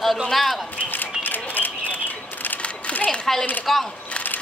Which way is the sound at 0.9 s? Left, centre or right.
Left.